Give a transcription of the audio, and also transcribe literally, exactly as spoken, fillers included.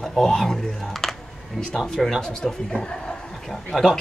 Like, oh, I want to do that. And you start throwing out some stuff and you go, okay, I got.